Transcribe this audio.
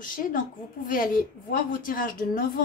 Donc, vous pouvez aller voir vos tirages de novembre.